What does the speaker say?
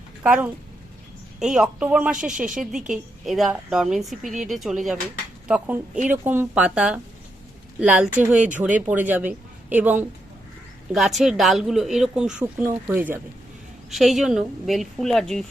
কারণ এই অক্টোবর মাসের শেষের দিকেই এরা ডরমেন্সি পিরিয়ডে চলে যাবে। তখন এইরকম পাতা লালচে হয়ে ঝরে পড়ে যাবে এবং গাছের ডালগুলো এরকম শুকনো হয়ে যাবে। সেই জন্য বেলফুল আর জুঁই।